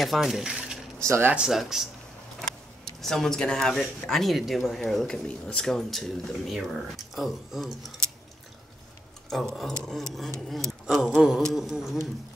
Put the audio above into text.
Can't find it. So that sucks. Someone's gonna have it. I need to do my hair. Look at me. Let's go into the mirror. Oh, oh. Oh, oh, oh, oh, oh, oh, oh, oh, oh.